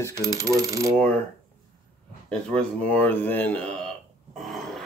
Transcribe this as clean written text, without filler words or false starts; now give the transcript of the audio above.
Because it's worth more. It's worth more than.